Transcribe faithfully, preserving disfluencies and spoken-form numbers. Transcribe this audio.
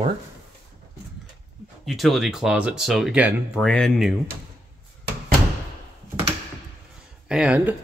Utility closet, so again, brand new. And